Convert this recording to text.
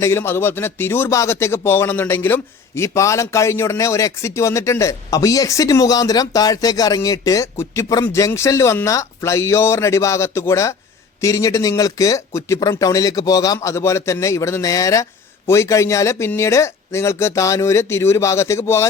അതുപോലെ തന്നെ തിരൂർ ഭാഗത്തേക്ക് പോകണമെന്നുണ്ടെങ്കിലും ഈ പാലം കഴിഞ്ഞ ഉടനെ ഒരു എക്സിറ്റ് വന്നിട്ടുണ്ട്. അപ്പോൾ ഈ എക്സിറ്റ് മുഖാന്തരം താഴത്തേക്ക് ഇറങ്ങിയിട്ട് കുറ്റിപ്പുറം ജംഗ്ഷനിൽ വന്ന ഫ്ലൈ ഓവറിന്റെ അടിഭാഗത്ത് കൂടെ തിരിഞ്ഞിട്ട് നിങ്ങൾക്ക് കുറ്റിപ്പുറം ടൗണിലേക്ക് പോകാം. അതുപോലെ തന്നെ ഇവിടുന്ന് നേരെ പോയി കഴിഞ്ഞാൽ പിന്നീട് നിങ്ങൾക്ക് താനൂര്, തിരൂർ ഭാഗത്തേക്ക് പോകാൻ.